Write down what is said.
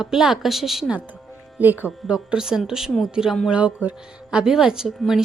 आपलं आकाशाशी नातं. लेखक डॉक्टर संतोष मोतीराम मुळावकर, अभिवाचक मनीषा.